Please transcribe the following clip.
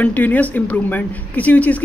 Continuous improvement. किसी भी चीज़ की।